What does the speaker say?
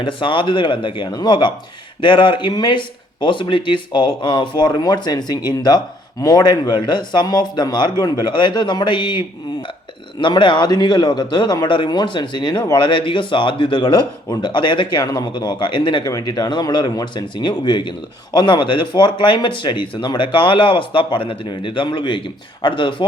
അതിന്റെ സാധ്യതകൾ എന്തൊക്കെയാണെന്ന് നോക്കാം. There are immense possibilities for remote sensing in the modern world. Some of them are given below. അതായത് നമ്മുടെ ആധുനിക ലോകത്ത് നമ്മുടെ റിമോട്ട് സെൻസിങ്ങിന് വളരെയധികം സാധ്യതകൾ ഉണ്ട്. അത് ഏതൊക്കെയാണ് നമുക്ക് നോക്കാം. എന്തിനൊക്കെ വേണ്ടിയിട്ടാണ് നമ്മൾ റിമോട്ട് സെൻസിങ് ഉപയോഗിക്കുന്നത്? ഒന്നാമത്തേത് four climate studies, നമ്മുടെ കാലാവസ്ഥ പഠനത്തിന് വേണ്ടിയിട്ട് നമ്മൾ ഉപയോഗിക്കും. അടുത്തത് ഫോർ